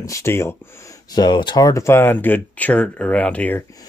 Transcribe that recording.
Steel. So it's hard to find good chert around here.